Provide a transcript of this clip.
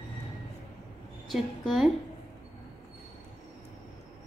चक्कर।